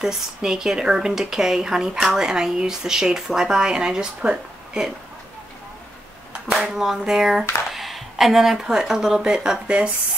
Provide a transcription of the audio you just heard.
This Naked Urban Decay Honey Palette, and I used the shade Flyby, and I just put it right along there. And then I put a little bit of this.